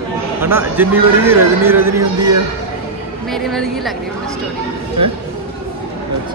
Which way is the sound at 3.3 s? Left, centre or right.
Centre.